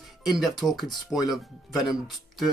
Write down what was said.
In-depth talk and spoiler Venom.